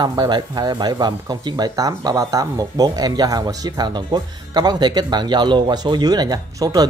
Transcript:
577 277 và 0978 338 14. Em giao hàng và ship hàng toàn quốc. Các bác có thể kết bạn Zalo qua số dưới này nha. Số trên.